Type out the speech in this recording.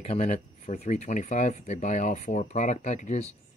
Come in for $325. They buy all four product packages.